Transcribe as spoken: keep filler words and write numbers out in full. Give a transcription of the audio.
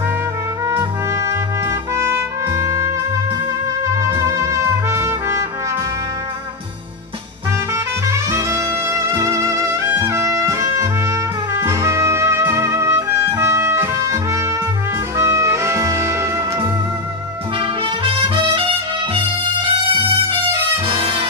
(no speech)